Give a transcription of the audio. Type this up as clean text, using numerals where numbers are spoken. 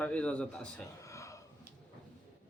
ইজাজত আছে।